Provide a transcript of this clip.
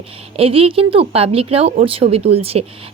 এদিকে কিন্তু পাবলিকরাও ওর ছবি তুলছে।